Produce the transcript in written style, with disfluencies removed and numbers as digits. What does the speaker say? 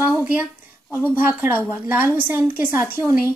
हो गया और वो भाग खड़ा हुआ। लाल हुसैन के साथियों ने।